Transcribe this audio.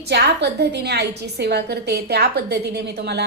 ज्या पद्धतीने आईची सेवा करते त्या पद्धतीने मी तुम्हाला.